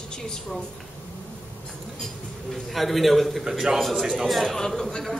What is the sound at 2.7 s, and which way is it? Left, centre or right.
Speech, centre.